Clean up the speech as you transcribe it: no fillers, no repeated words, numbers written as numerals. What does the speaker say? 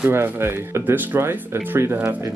You have a disk drive, a 3.5